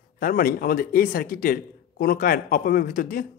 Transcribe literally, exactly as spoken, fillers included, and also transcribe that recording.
তার মানে আমাদের এই সার্কিটের কোনো কারেন্ট অপামের ভিতর দিয়ে।